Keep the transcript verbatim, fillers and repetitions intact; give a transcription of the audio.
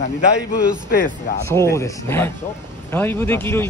何ライブスペースがあって。そうですね。ライブできる。